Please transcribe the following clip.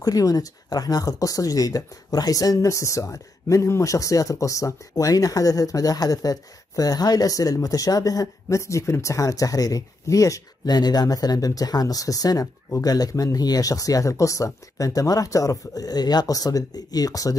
كل unit راح ناخذ قصة جديدة وراح يسألنا نفس السؤال: من هم شخصيات القصة؟ وأين حدثت؟ متى حدثت؟ فهاي الأسئلة المتشابهة ما تجيك في الامتحان التحريري. ليش؟ لأن إذا مثلا بامتحان نصف السنة وقال لك من هي شخصيات القصة، فأنت ما راح تعرف يا قصة يقصد.